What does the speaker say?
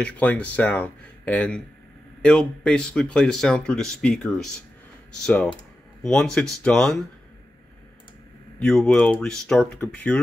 Playing the sound, and it'll basically play the sound through the speakers. So once it's done, you will restart the computer.